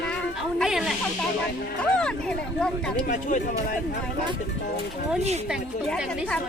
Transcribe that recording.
เอาเนี่ยแหละ นี่แหละร่วมกัน นี่มาช่วยทำอะไรครับเป็นกอง โอ้นี่แต่งตกแต่งได้สวย